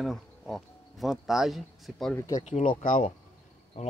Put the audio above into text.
Ó, vantagem. Você pode ver que aqui o local, ó, é um